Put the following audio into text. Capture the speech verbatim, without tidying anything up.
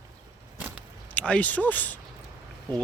Ay sus!